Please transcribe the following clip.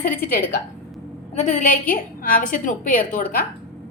അനുസരിച്ചിട്ട് എടുക്കാം. എന്നിട്ട് ഇതിലേക്ക് ആവശ്യത്തിന് ഉപ്പ് ചേർത്ത് കൊടുക്കാം.